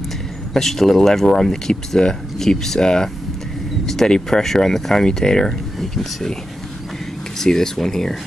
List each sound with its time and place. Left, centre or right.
0.6 s speech: centre
7.3 s speech: centre